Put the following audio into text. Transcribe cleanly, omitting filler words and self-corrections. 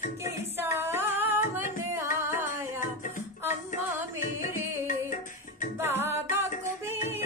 कि सावन आया अम्मा मेरे बाबा को भी।